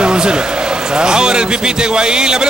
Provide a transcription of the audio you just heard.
Ahora el Pipita Higuaín, la pelota.